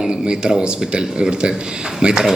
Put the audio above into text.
Maitra hospital, ഇവിടുത്തെ മൈത്ര.